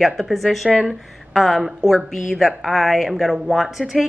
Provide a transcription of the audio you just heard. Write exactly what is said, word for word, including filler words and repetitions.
Get the position, um, or B, that I am gonna want to take.